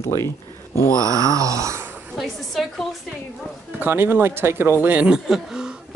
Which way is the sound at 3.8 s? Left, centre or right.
Right.